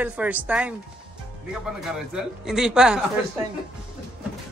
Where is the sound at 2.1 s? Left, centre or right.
Centre.